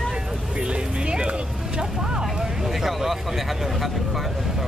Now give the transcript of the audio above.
Flamingo. Jump out. They got lost when they had to climb.